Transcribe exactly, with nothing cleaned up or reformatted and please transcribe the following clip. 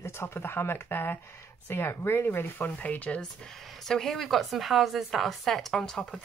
The top of the hammock there. So yeah, really, really fun pages. So here we've got some houses that are set on top of